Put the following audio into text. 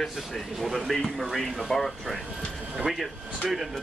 University, or the Leigh Marine Laboratory. And we get student